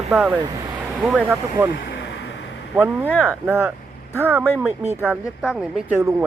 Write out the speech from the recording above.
มากเลย รู้ไหมครับทุกคน วันเนี้ยนะฮะถ้าไม่มีการเลือกตั้งเนี่ยไม่เจอลุง